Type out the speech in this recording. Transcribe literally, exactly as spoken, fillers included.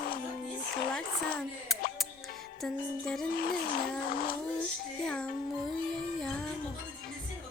Yakalarsan. Dın dırın dın yağmur, yağmur ya yağmur.